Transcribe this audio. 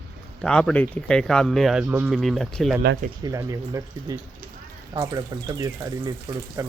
તો આપણે કંઈ કામ નહીં, આજ મમ્મીની ના ખીલા નાખે, ખીલાની એવું નક્કી દઈ. આપણે પણ તબિયત સારી નહીં થોડુંક.